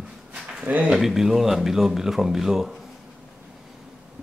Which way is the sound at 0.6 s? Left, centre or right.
Right.